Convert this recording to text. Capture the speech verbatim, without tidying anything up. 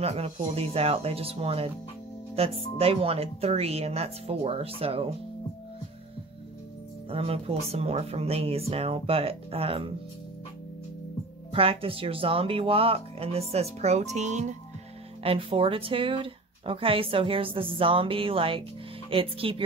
Not gonna pull these out. They just wanted, that's, they wanted three and that's four. So I'm gonna pull some more from these now, but, um, practice your zombie walk. And this says protein and fortitude. Okay, so here's this zombie, like it's keep your